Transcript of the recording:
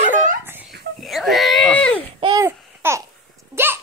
Hey.